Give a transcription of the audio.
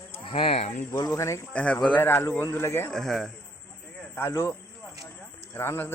হ্যাঁ, আমি বলবো ওখানে। হ্যাঁ, বলো। আমাদের আলু বন্ধু লাগে। হ্যাঁ। আলু রান্না।